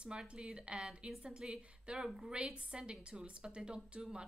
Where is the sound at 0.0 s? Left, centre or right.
Right.